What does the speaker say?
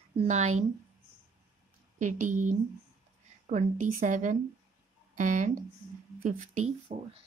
9, 18, 27 and 54।